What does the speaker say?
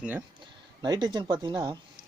nitrogen பார்த்தீங்கன்னா